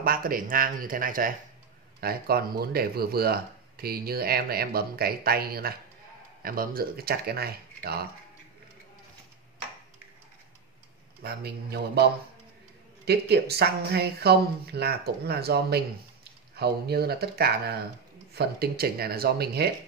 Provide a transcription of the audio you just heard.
Bác cứ để ngang như thế này cho em. Đấy, còn muốn để vừa vừa thì như em này, em bấm cái tay như này, em bấm giữ cái chặt cái này đó, và mình nhồi bông. Tiết kiệm xăng hay không là cũng là do mình, hầu như là tất cả là phần tinh chỉnh này là do mình hết.